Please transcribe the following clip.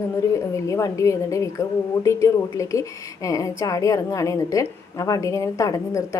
നിന്നൊരു വലിയ വണ്ടി വരുന്നുണ്ട്. വിക്രം ഓടിയിട്ട് റോട്ടിലേക്ക് ചാടി ഇറങ്ങുകയാണ്. എന്നിട്ട് ആ വണ്ടീനെ ഇങ്ങനെ തടഞ്ഞു നിർത്തുകയാണ്.